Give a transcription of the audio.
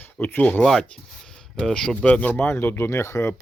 Оцю гладь, щоб нормально до них.